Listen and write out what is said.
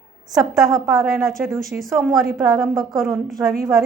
सप्ताह पारायणाच्या दिवशी सोमवारी प्रारंभ करून रविवारी.